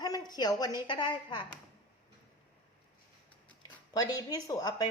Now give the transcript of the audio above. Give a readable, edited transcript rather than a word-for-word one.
ให้มันเขียวกว่านี้ก็ได้ค่ะ พอดีพี่สุเอาไป